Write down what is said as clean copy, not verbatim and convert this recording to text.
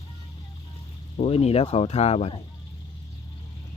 โอ้ย นี่แล้วเขาท่าบัดนี้